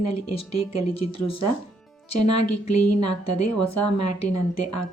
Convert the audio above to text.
ಎಷ್ಟೇ ಗಲೀಜಿದ್ರೂ ಸಹ ಚೆನ್ನಾಗಿ ಕ್ಲೀನ್ ಆಗ್ತದೆ, ಹೊಸ ಮ್ಯಾಟಿನಂತೆ.